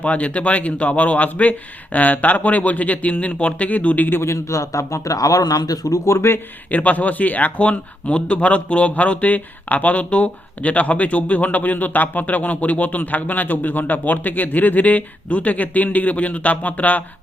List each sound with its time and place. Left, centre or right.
0.0 s speech: left
4.1 s speech: left
5.9 s speech: left
6.7 s speech: left